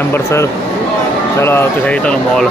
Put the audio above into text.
امرتسر۔ چلو آؤ دکھائیے تہانوں مال۔